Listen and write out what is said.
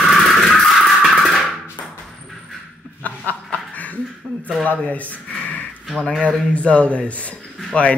Mencelat guys. Pemenangnya Rizal guys. Wah,